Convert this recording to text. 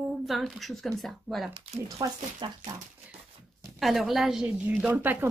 quelque chose comme ça. Voilà, les 3 steaks tartare. Alors là, j'ai dû, dans le pack.